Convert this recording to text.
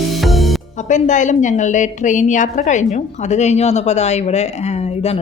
അപ്പോൾ എന്തായാലും ഞങ്ങളുടെ ട്രെയിൻ യാത്ര കഴിഞ്ഞു. അത് കഴിഞ്ഞ് വന്നപ്പോൾ അതാ ഇവിടെ ഇതാണ്.